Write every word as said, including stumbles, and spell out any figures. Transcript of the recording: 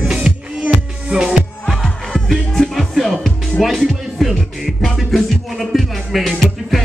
So I think to myself, why you ain't feeling me? Probably cause you wanna be like me, but you can't.